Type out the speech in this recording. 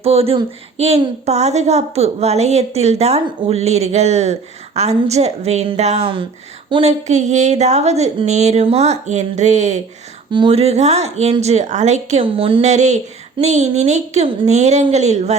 எப்போதும் என் பாதுகாப்பு வளையத்தில்தான் உள்ளீர்கள். அஞ்ச வேண்டாம். உனக்கு ஏதாவது நேருமா என்று முருகா என்று அழைக்கும் முன்னரே நீ நினைக்கும் நேரங்களில்.